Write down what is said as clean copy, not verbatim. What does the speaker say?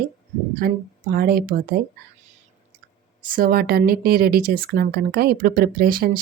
And పాడైపోతాయి. So వాటన్నిటిని ready చేసుకున్నాం కనుక ఇప్పుడు ప్రిపరేషన్.